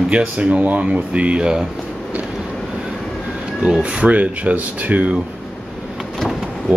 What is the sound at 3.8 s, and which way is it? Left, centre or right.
Speech, right.